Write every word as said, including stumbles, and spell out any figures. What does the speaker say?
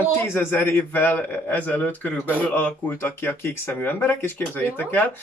Tízezer évvel ezelőtt körülbelül alakultak ki a kék szemű emberek, és képzeljétek el,